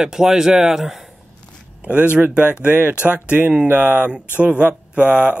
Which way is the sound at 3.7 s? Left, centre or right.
Right.